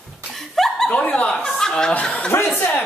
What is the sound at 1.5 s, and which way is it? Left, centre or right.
Chuckle, centre.